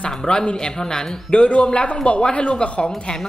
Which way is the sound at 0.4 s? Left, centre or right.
Centre.